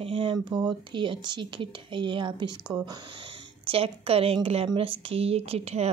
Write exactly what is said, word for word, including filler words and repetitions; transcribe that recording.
हैं। बहुत ही अच्छी किट है ये, आप इसको चेक करें। ग्लैमरस की ये किट है।